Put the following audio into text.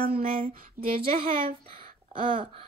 Man, did you have a